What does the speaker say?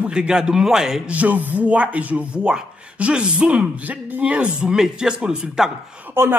Regarde-moi, hein, je vois et je vois. Je zoome, j'ai bien zoomé. Tiesco le Sultan. On a